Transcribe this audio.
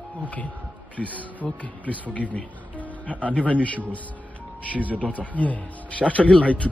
Okay. Please. Okay. Please forgive me. I never knew she's your daughter. Yes. She actually lied to